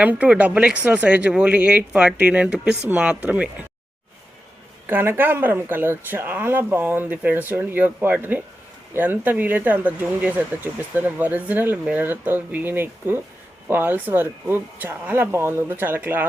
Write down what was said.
M to XXL size, only ₹849 మాత్రమే. కనకాంబరం colour చాలా బాగుంది ఫ్రెండ్స్. చూడండి, యోక్ పార్ట్ని ఎంత వీలైతే అంత జూమ్ చేసి అయితే చూపిస్తాను. ఒరిజినల్ మిర్రర్తో V-neck, falls work చాలా బాగుంది, చాలా క్లాస్.